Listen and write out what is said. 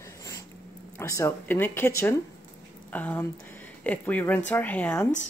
So in the kitchen, if we rinse our hands,